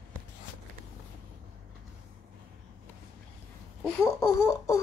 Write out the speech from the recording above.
Uhu, uhu, uhu.